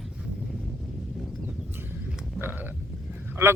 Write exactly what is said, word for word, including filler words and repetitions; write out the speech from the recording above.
અલગ.